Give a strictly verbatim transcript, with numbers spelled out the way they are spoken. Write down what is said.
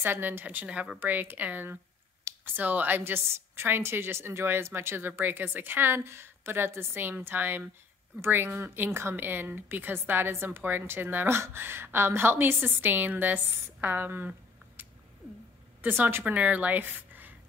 Set an intention to have a break, and so I'm just trying to just enjoy as much of a break as I can, but at the same time bring income in, because that is important and that'll um, help me sustain this, um, this entrepreneur life.